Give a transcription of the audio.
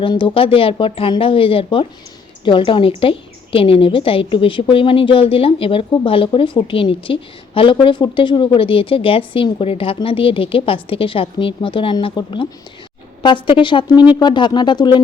কারণ ধোকা দেওয়ার পর ঠান্ডা হয়ে যাওয়ার পর জলটা অনেকটাই টেনে নেবে, তাই একটু বেশি পরিমাণে জল দিলাম। এবার খুব ভালো করে ফুটিয়ে নিচ্ছি। ভালো করে ফুটতে শুরু করে দিয়েছে। গ্যাস সিম করে ঢাকনা দিয়ে ঢেকে 5 থেকে 7 মিনিট মতো রান্না করলাম। 5 থেকে 7 মিনিট পর ঢাকনাটা তুলে।